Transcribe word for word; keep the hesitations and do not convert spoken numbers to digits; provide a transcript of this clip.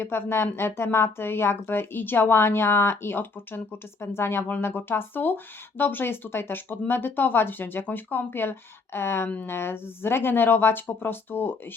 Pewne tematy jakby i działania, i odpoczynku, czy spędzania wolnego czasu. Dobrze jest tutaj też podmedytować, wziąć jakąś kąpiel, zregenerować po prostu.